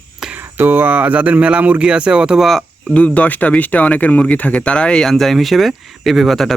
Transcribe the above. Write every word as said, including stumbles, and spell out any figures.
তো যাদের মেলা মুরগি আছে অথবা দু দশটা বিশটা অনেকের মুরগি থাকে, তারা এই এনজাইম হিসেবে পেঁপে পাতাটা।